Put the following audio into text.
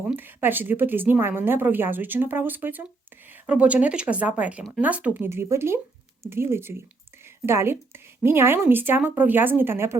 Перші дві петлі знімаємо, не пров'язуючи на праву спицю. Робоча ниточка за петлями. Наступні дві петлі, дві лицьові. Далі міняємо місцями пров'язані та не пров'язані.